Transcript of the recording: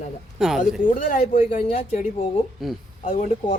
അത് കൂടുതലായി പോയി കഴിഞ്ഞാൽ ചെടി പോകും. അതുകൊണ്ട്.